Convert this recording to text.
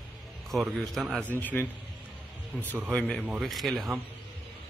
Кор гирифтан аз ин чунин унсурҳои меъморӣ хеле ҳам.